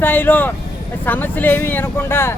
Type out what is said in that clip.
స్థాయిలో సమస్యలు ఏమీ వినకుండా.